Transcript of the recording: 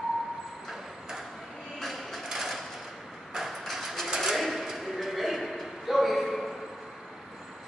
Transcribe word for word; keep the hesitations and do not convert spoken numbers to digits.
Ready, ready, ready, ready? Go, Eve.